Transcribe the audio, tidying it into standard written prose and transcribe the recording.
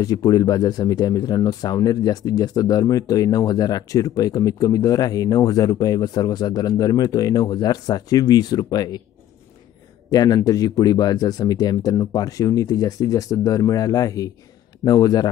पुढील बाजार समिती आहे मित्रांनो सावनेर. जास्तीत जास्त दर मिळतोय 9800 रुपये, कमीत कमी दर आहे 9000 रुपये व सर्वसाधारण दर मिळतोय 9720 रुपये. त्यानंतरची पुढील बाजार समिती आहे मित्रांनो पारशिवनी. ते जास्तीत जास्त दर मिळाला आहे 9000.